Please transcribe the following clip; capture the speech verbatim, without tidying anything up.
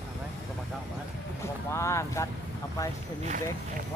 Apa? Kepakak mat. Angkat apa semi back.